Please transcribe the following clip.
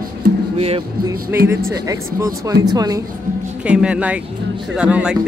We've made it to Expo 2020. Came at night because I don't like